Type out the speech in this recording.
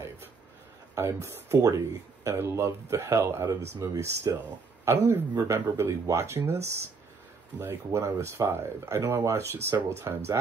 I'm 40, and I love the hell out of this movie still. I don't even remember really watching this, like, when I was 5. I know I watched it several times.